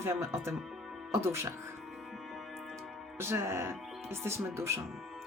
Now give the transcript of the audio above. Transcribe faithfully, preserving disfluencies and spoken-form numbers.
Rozmawiamy o tym, o duszach, że jesteśmy duszą.